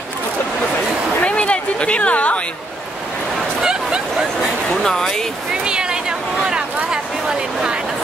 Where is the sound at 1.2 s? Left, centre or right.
Left.